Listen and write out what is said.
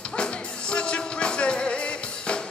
Such a pretty.